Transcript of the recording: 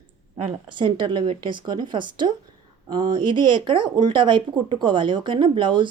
అలా సెంటర్లో పెట్టేసుకొని ఫస్ట్ ఇది ఎక్కడ ఉల్టా వైపు కుట్టుకోవాలి, ఓకేనా. బ్లౌజ్.